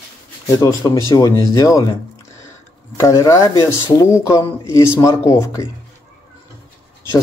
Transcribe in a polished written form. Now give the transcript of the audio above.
Это вот что мы сегодня сделали. Кольраби с луком и с морковкой. Сейчас.